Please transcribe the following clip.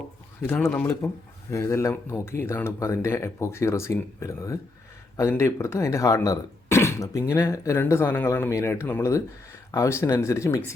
ഇതാണ് നമ്മളിപ്പം ഇതെല്ലാം നോക്കി, ഇതാണ് ഇപ്പോൾ അതിന്റെ എപ്പോക്സി റെസിൻ വരുന്നത്. അതിന്റെ ഇപ്പുറത്ത് അതിന്റെ ഹാർഡ്നർ. അപ്പോൾ ഇങ്ങനെ രണ്ട് സാധനങ്ങളാണ് മെയിനായിട്ട് നമ്മളത് ആവശ്യത്തിനനുസരിച്ച് മിക്സ്.